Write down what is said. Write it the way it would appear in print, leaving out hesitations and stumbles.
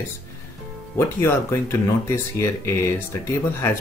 What you are going to notice here is the table has